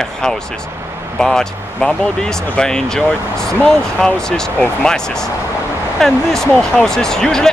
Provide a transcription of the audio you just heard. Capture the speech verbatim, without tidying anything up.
Houses, but bumblebees, they enjoy small houses of masses. And these small houses usually